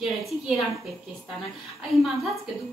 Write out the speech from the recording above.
Գեղեցիկ երանգ պետք է ստանանք։ Այ հիմա ընթացքը դուք